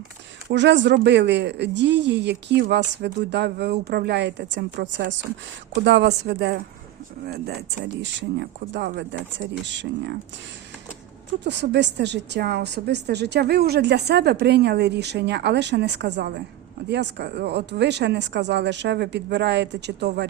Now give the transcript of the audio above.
Уже зробили дії, які вас ведуть, да, ви управляєте цим процесом. Куди вас веде це рішення? Куди веде це рішення? Тут особисте життя, особисте життя. Ви вже для себе прийняли рішення, але ще не сказали. От ви ще не сказали, ще ви підбираєте чи то.